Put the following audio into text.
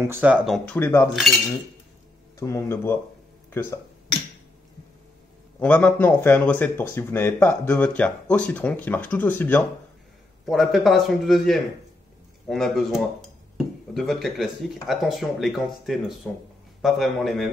Donc ça, dans tous les bars des États-Unis, tout le monde ne boit que ça. On va maintenant faire une recette pour si vous n'avez pas de vodka au citron, qui marche tout aussi bien. Pour la préparation du deuxième, on a besoin de vodka classique. Attention, les quantités ne sont pas vraiment les mêmes.